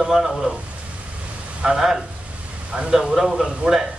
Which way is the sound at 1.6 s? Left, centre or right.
Centre.